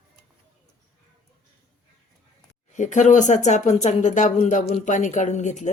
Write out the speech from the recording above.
हे खरवसाचं आपण चांगलं दाबून दाबून पाणी काढून घेतलं.